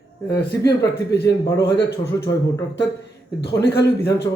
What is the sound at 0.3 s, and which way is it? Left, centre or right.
A man's voice, left.